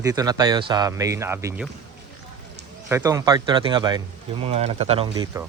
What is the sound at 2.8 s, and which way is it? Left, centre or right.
Speech, centre.